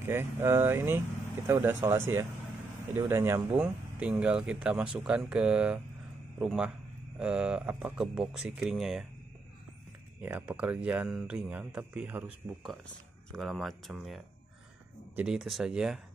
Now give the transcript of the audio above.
Oke, ini kita udah solasi ya. Jadi udah nyambung, tinggal kita masukkan ke rumah ke box sikringnya ya. Ya, pekerjaan ringan tapi harus buka segala macam ya. Jadi itu saja.